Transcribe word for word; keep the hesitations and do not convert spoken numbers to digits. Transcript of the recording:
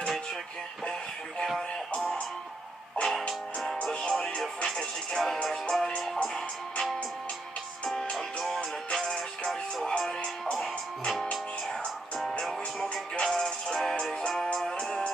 They trickin' if you got it, uh, yeah. Lil' shorty a freak and she got a nice body, uh. I'm doing the dash, got it so hottie, uh. And we smoking gas, straight exotic.